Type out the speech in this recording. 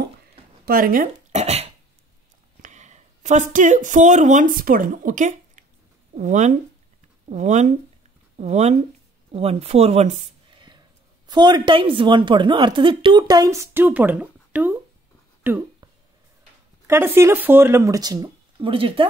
பாருங்க, first 4 once போடணும். Okay, 1 1 1 1, 4 ones, 4 times 1 போடணும். அடுத்தது 2 டைம்ஸ் 2 போடணும், 2 2, கடைசியில் 4ல் முடிச்சிடணும். முடிஞ்சிருத்தா?